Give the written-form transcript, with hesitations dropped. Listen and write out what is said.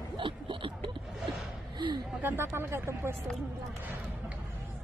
Maganda talaga itong pwesto nila.